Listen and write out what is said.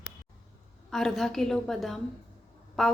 अर्धा किलो बदाम, पाव.